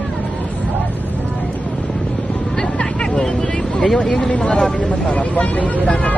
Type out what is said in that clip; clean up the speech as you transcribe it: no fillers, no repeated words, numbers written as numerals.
So, yan yung may mga ramen na masarap. 120 lang siya.